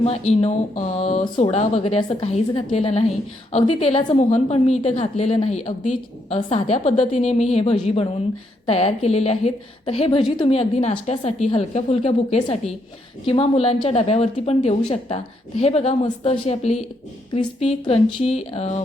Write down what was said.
किंवा इनो, सोडा वगैरे असं काहीच घातलेलं नाही. अगदी तेलाचं मोहन पण मी इथे घातलेलं नाही. अगदी साध्या पद्धतीने मी हे भजी बनवून तयार केलेले आहेत. तर हे भजी तुम्ही अगदी नाश्त्यासाठी, हलक्या फुलक्या भुकेसाठी किंवा मुलांच्या डब्यावरती पण देऊ शकता. तर हे बघा, मस्त अशी आपली क्रिस्पी क्रंची.